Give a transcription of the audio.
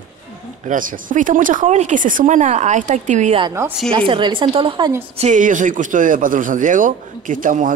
Gracias. He visto muchos jóvenes que se suman a esta actividad, ¿no? Sí. La se realizan todos los años. Sí, yo soy custodio de Patrón Santiago, que estamos